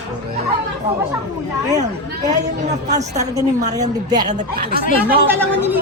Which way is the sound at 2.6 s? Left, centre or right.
Centre.